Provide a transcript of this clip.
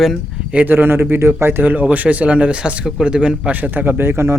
এই ধরনের ভিডিও পাইতে হলে অবশ্যই চ্যানেলটা সাবস্ক্রাইব করে দেবেন, পাশে থাকা বেল আইকন।